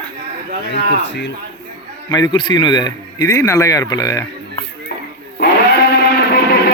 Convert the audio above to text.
మైదుకూరు సీనుదే. ఇది నల్లగారిపల్లదే.